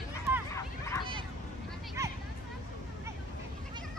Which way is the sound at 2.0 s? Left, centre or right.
Centre.